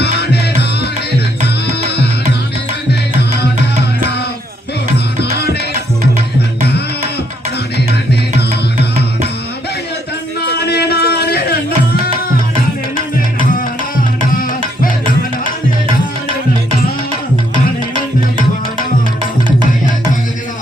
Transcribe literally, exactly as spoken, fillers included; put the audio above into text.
நானே நானே நன்னா நானே நன்னே நானா ஓ நானே நன்னா நானே நன்னே நானா. தன்னானே நானே நன்னா நானே நன்னே நானா நானே நானே நன்னா நானே நன்னே நானா.